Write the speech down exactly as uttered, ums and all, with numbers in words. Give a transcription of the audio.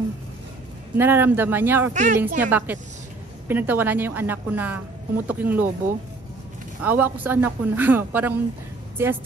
Nararamdaman niya or feelings niya, bakit pinagtawanan niya yung anak ko na pumutok yung lobo. Awa ko sa anak ko na parang si S.